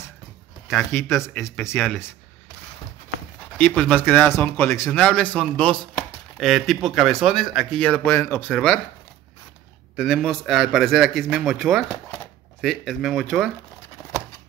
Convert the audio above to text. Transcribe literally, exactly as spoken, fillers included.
Cajitas especiales. Y pues más que nada son coleccionables. Son dos eh, tipo cabezones. Aquí ya lo pueden observar. Tenemos, al parecer aquí es Memo Ochoa. Sí, es Memo Ochoa.